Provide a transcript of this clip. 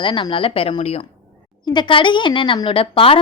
நம்மளால் பெற முடியும். இந்த கடுகு எண்ணெய் நம்மளோட